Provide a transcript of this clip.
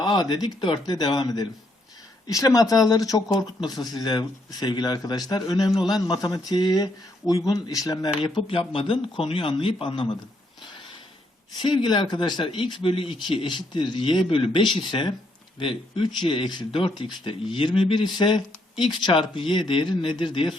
A dedik, 4 ile devam edelim. İşlem hataları çok korkutmasın size sevgili arkadaşlar. Önemli olan matematiğe uygun işlemler yapıp yapmadın, konuyu anlayıp anlamadın. Sevgili arkadaşlar, x bölü 2 eşittir y bölü 5 ise ve 3y eksi 4x de 21 ise x çarpı y değeri nedir diye